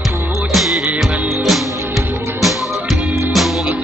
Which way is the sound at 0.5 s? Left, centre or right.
Centre.